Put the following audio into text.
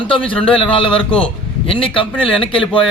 19 2024 వరకు ఎన్ని కంపెనీలు వెనక్కి వెళ్ళిపోయాయి.